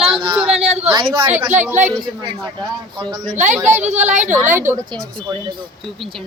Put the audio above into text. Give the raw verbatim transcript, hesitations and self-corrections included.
చూడండి, అదిగో light light light. అనమాట. So light light, ఇదిగో లైట్ లైట్. కూడా చేయొచ్చు ఫ్రెండ్స్, చూపించండి.